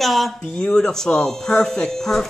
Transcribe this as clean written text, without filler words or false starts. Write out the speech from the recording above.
Beautiful. Perfect, perfect.